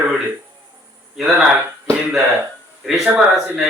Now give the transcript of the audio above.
வீடு. இதனால் இந்த ரிஷபராசி.